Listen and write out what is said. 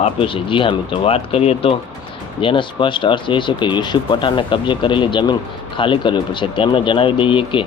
આપ્યો છે. જી હા મિત્રો, વાત કરીએ તો જેનો સ્પષ્ટ અર્થ એ છે કે યુસુફ પઠાણને કબજે કરેલી જમીન ખાલી કરવી પડશે. તેમને જણાવી દઈએ કે.